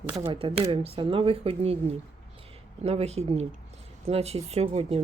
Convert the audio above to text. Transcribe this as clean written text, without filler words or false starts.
Давайте дивимося на виходні дні. На вихідні. Значить, сьогодні.